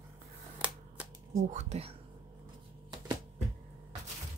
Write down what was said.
Ух ты.